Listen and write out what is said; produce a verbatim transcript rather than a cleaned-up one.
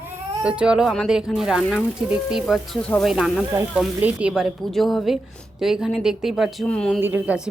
তো চলো, আমাদের এখানে রান্না হচ্ছে, দেখতেই পাচ্ছ সবাই রান্না প্রায় কমপ্লিট, এবারে পুজো হবে। তো এখানে দেখতেই পাচ্ছ মন্দিরের কাছে।